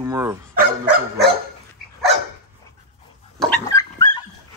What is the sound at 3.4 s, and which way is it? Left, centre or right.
Dog, centre.